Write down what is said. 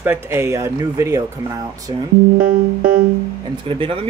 Expect a new video coming out soon, and it's going to be another